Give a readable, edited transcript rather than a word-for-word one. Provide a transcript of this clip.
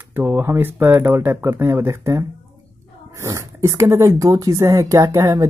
तो हम इस पर डबल टैप करते हैं, देखते हैं इसके अंदर कई दो चीज़ें हैं, क्या क्या है मैं।